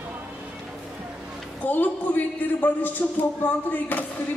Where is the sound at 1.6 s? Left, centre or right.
Left.